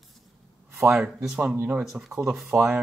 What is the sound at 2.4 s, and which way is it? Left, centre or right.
Speech, right.